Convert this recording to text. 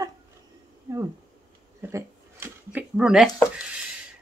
Oh, it's a bit runny.